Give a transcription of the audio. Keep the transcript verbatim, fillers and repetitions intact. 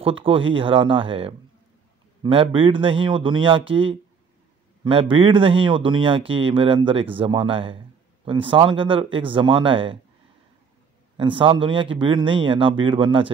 ख़ुद को ही हराना है। मैं भीड़ नहीं हूँ दुनिया की, मैं भीड़ नहीं हूँ दुनिया की, मेरे अंदर एक ज़माना है। तो इंसान के अंदर एक ज़माना है। इंसान दुनिया की भीड़ नहीं है, ना भीड़ बनना चाहिए।